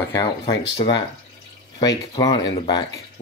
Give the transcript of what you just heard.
Out thanks to that fake plant in the back.